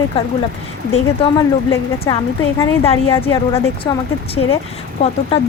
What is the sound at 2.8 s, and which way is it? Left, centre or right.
Speech, left.